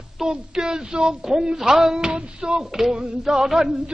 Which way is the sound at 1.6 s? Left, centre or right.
Centre.